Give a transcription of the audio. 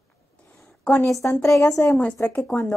Con esta entrega se demuestra que cuando